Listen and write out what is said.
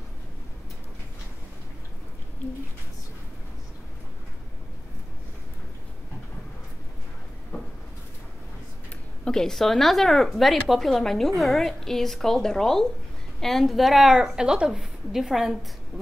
Okay, so another very popular maneuver is called the roll, and there are a lot of different